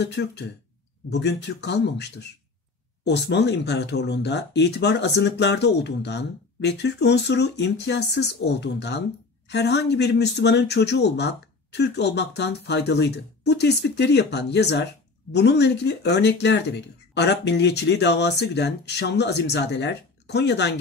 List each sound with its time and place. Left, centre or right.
0.0 s speech: left